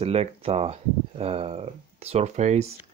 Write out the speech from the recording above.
Select the surface.